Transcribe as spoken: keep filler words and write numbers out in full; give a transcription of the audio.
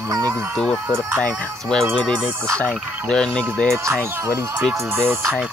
You niggas do it for the fame. Swear with it, it's the same. There are niggas that change. Where these bitches that change.